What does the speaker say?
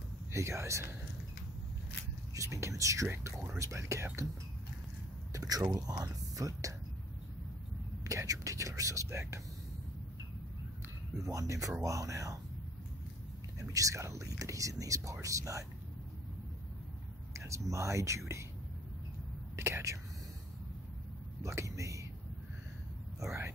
Hey guys, just been given strict orders by the captain to patrol on foot and catch a particular suspect. We've wanted him for a while now, and we just got a lead that he's in these parts tonight. And it's my duty to catch him. Lucky me. Alright.